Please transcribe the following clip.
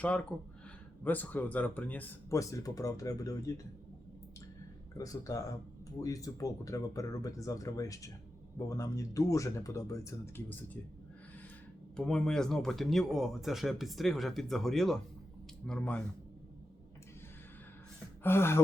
Сушарку. Висохли, от зараз приніс. Постіль поправ, треба буде одіти. Красота. А і цю полку треба переробити завтра вище, бо вона мені дуже не подобається на такій висоті. По-моєму, я знову потемнів. О, оце, що я підстриг, вже підзагоріло. Нормально. Ах.